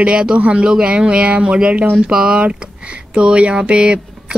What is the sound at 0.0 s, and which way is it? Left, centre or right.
Speech, right.